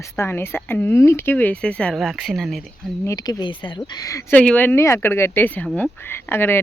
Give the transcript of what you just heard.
అనేసి అన్నిటికీ వేసేసారు. వ్యాక్సిన్ అనేది అన్నిటికీ వేశారు. సో ఇవన్నీ అక్కడ కట్టేసాము. అక్కడ.